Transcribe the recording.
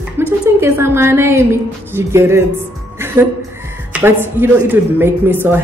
Muchatengesa mwana imi. You get it? But you know, it would make me so